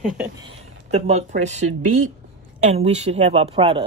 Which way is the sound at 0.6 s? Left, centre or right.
Right.